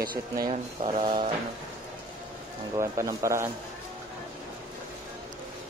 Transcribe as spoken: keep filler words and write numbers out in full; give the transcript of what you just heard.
Reset na yan para ano, ang gawan pa ng paraan.